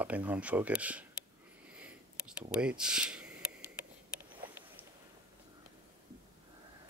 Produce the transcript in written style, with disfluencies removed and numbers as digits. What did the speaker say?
Popping on focus. There's the weights.